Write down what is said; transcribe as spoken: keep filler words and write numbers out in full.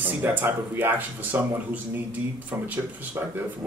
See that type of reaction for someone who's knee deep from a chip perspective.